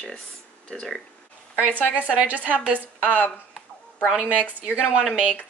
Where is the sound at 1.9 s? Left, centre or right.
Right.